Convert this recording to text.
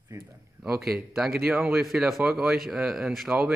Vielen Dank. Okay, danke dir, Omri. Viel Erfolg euch in Straubing.